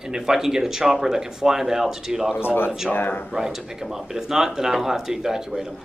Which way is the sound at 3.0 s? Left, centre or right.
Left.